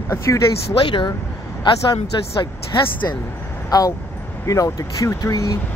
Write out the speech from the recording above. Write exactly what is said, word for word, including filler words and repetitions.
A few days later, as I'm just like testing out, you know, the Q three.